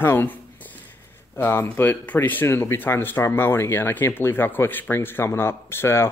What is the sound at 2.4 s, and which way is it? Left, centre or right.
Speech, left.